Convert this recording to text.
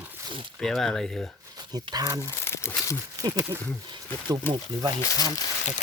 แปลว่าอะไรเธอ เห็ดทาน เห็ดตูบหมุบหรือว่าเห็ดทาน